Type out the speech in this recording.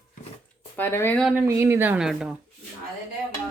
പരവേന്ന് പറഞ്ഞ മീൻ ഇതാണ് കേട്ടോ. അതിന്റെ.